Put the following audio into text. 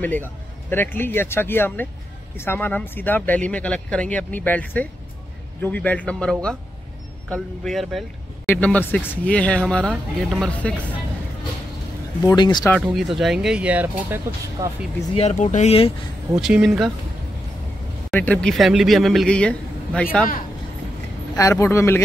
मिलेगा डायरेक्टली। ये अच्छा किया हमने कि सामान हम सीधा दिल्ली में कलेक्ट करेंगे अपनी बेल्ट से, जो भी बेल्ट नंबर होगा, conveyor belt. Gate number 6 ये है हमारा gate number 6। Boarding start होगी तो जाएंगे। ये एयरपोर्ट है, कुछ काफ़ी बिजी एयरपोर्ट है ये हो ची मिन्ह का। हमारी ट्रिप की फैमिली भी हमें मिल गई है, भाई साहब एयरपोर्ट में मिल गए।